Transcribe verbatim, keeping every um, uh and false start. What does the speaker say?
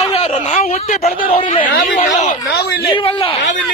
ಯಾರು? ನಾವು ಹುಟ್ಟಿ ಬೆಳೆದಿರೋರಿಲ್ಲ. ನೀವಲ್ಲ. ನಾವು ಇಲ್ಲಿ ನೀವಲ್ಲ. ನಾವಿಲ್ಲಿ.